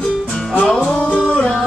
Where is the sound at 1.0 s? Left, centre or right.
Left.